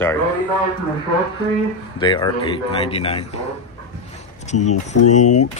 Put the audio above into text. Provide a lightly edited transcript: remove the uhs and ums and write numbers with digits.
Sorry. They are $8.99. To the fruit.